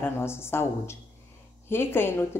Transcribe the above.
A nossa saúde. Rica em nutrientes.